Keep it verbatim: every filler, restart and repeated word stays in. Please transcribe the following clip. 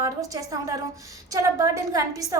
Hard work చేస్తూ ఉంటారు. చాలా బర్డెన్గా అనిపిస్తూ.